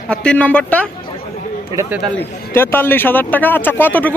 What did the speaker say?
আর 3 নম্বরটা? এটা 43। 43,000 টাকা। আচ্ছা, কতটুকু?